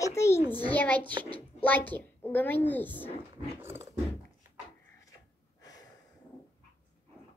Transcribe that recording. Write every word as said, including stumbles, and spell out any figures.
Этой девочки. Лаки, угомонись.